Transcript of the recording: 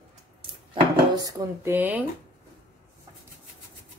Tapos, kunting.